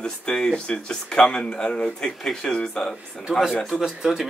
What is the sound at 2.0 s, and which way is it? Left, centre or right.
A man's voice, centre.